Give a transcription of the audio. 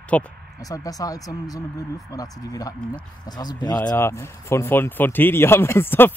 Top. Das ist halt besser als so eine blöde Luftmatratze, die wir da hatten, ne? Das war so billig. Ja. Ne? Von Teddy haben wir uns da.